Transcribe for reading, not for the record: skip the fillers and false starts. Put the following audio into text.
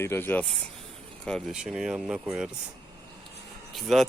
Ayıracağız. Kardeşinin yanına koyarız. Ki zaten.